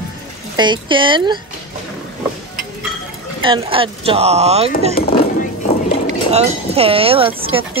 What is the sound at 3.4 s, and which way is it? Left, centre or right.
Speech, centre.